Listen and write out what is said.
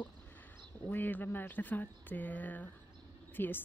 ولما ارتفعت في.